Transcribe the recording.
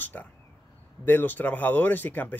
De los trabajadores y campesinos.